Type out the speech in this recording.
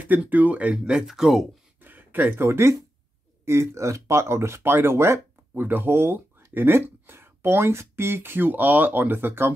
Question 2, and let's go. Okay, so this is a part of the spider web with the hole in it. Points PQR on the